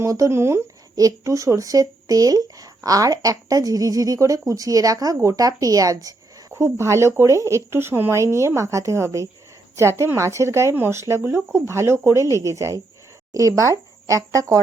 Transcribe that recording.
মতো নুন, একটু সর্ষের তেল আর একটা ঝিরিঝিরি করে কুচিয়ে রাখা গোটা পেঁয়াজ। খুব ভালো করে একটু সময় নিয়ে মাখাতে হবে, যাতে মাছের গায়ে মশলাগুলো খুব ভালো করে লেগে যায়। এবার একটা।